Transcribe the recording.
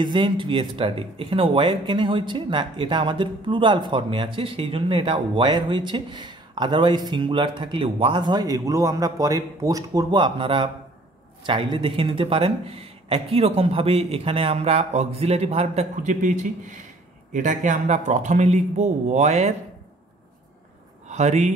Present yesterday. এখানে war কেনে হয়েছে না, এটা আমাদের প্লুরাল ফর্মে আছে, সেই জন্য এটা ওয়ার হয়েছে। আদারওয়াইজ সিঙ্গুলার থাকলে ওয়াজ হয়। এগুলো আমরা পরে পোস্ট করব, আপনারা চাইলে দেখে নিতে পারেন। একই রকমভাবে এখানে আমরা অক্সিলারি ভার্বটা খুঁজে পেয়েছি, এটাকে আমরা প্রথমে লিখব ওয়ার হরি।